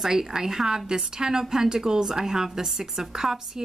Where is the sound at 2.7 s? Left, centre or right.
Centre.